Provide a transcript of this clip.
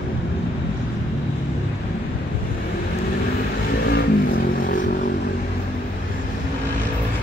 (no speech)